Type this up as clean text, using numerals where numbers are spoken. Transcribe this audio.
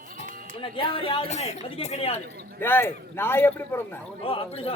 உன்னை தேவர் யாருமே மதிக்க கிடையாது. டேய், நான் எப்படி பிறந்தேன்? ஓ, அப்படி.